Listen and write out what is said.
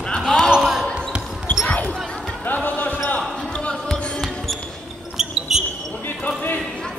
Brawo! Brawo, Tosia! Drugi, Tosi!